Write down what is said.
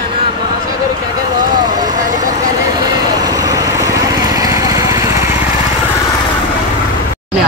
মহাসাগর।